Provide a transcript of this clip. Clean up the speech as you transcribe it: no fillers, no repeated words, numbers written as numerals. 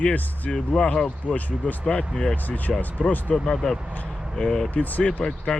Є влага в почві достатньо, як зараз. Просто треба підсипати так.